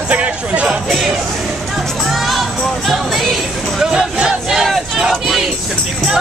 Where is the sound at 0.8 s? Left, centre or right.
Centre.